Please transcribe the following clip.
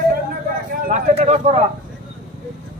লাস্টেরটা dot করা।